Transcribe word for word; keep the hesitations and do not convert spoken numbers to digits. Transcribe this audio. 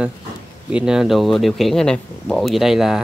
pin đồ điều khiển anh em. Bộ gì đây là.